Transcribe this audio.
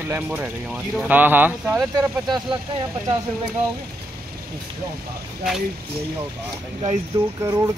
Lambo रह गई हमारी। हाँ हाँ। साढ़े तेरह 50 लाख का, यहाँ 50 रुपए का हो गया। गाइस 2 करोड़।